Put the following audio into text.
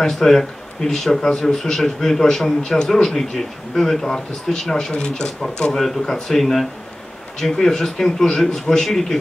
Państwa, jak mieliście okazję usłyszeć, były to osiągnięcia z różnych dziedzin. Były to artystyczne osiągnięcia, sportowe, edukacyjne. Dziękuję wszystkim, którzy zgłosili tych